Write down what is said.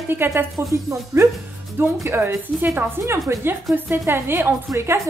Été catastrophique non plus. Donc si c'est un signe, on peut dire que cette année, en tous les cas, ce